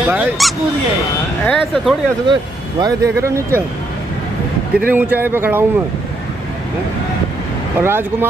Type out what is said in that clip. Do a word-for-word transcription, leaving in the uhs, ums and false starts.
भाई ऐसे थोड़ी, ऐसे तो भाई देख रहे हो नीचे कितनी ऊंचाई पे खड़ा हूँ मैं, और राजकुमार।